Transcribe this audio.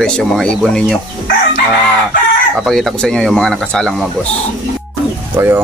Yung mga ibon ninyo. Papakita ko sa inyo yung mga nakasalang mga boss. Ito yung